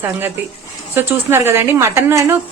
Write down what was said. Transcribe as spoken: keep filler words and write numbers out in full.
సంగతి. సో చూస్తున్నారు కదండి, మటన్ అండ్.